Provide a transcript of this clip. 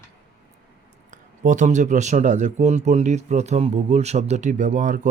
প্রথম যে প্রশ্নটা, যে কোন পণ্ডিত প্রথম ভূগোল শব্দটি ব্যবহার